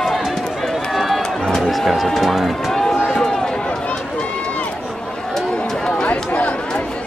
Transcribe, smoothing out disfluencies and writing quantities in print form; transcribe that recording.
Wow, these guys are flying.